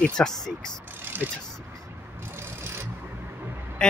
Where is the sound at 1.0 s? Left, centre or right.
Right.